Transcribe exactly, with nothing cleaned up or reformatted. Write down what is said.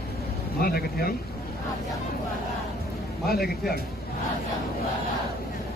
Malɛ kɛ tiang. Malɛ kɛ tiang.